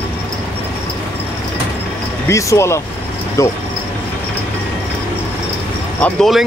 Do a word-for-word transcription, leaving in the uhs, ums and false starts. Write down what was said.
बीस वाला दो। आप दो लेंगे।